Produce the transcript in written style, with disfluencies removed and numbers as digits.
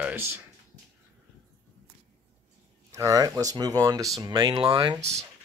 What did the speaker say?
Guys. All right, let's move on to some main lines.